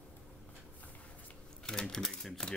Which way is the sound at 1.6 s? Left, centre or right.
Centre.